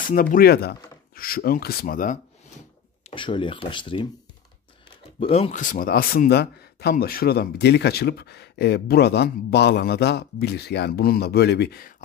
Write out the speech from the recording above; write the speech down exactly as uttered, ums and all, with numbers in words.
Aslında buraya da, şu ön kısma da şöyle yaklaştırayım. Bu ön kısma da aslında tam da şuradan bir delik açılıp e, buradan bağlanabilir. Yani bunun da böyle bir